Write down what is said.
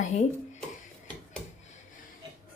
आहे.